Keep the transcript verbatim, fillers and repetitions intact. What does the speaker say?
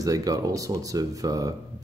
They got all sorts of uh,